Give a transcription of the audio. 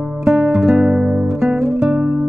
(no speech)